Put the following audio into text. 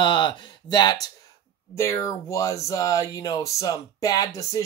That there was, some bad decisions.